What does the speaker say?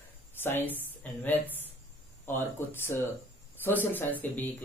Science and maths और कुछ social science के भी।